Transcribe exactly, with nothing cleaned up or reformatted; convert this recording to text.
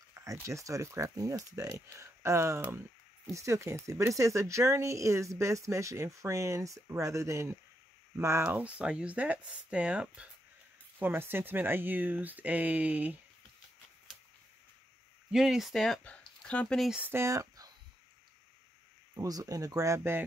I just started crafting yesterday. Um, you still can't see, but it says a journey is best measured in friends rather than miles. So I used that stamp. For my sentiment, I used a Unity Stamp Company stamp. It was in a grab bag.